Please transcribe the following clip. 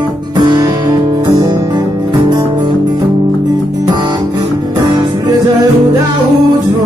世界无大无穷。